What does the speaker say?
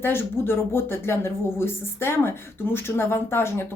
Теж буде робота для нервової системи, тому що навантаження.